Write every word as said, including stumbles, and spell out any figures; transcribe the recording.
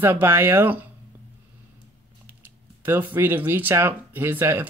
Her bio. Feel free to reach out. Here's her.